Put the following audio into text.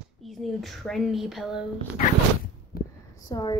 These new trendy pillows. Sorry.